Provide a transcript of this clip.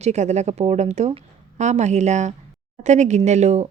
కదలకపోవడంతో ఆ మహిళ అతని గిన్నెలో.